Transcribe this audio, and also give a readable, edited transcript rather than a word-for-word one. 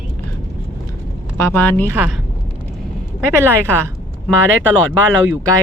ประมาณนี้ค่ะ ไม่เป็นไรค่ะ มาได้ตลอดบ้านเราอยู่ใกล้